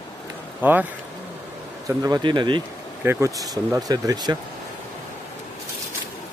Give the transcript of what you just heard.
और चंद्रवती नदी के कुछ सुंदर से दृश्य।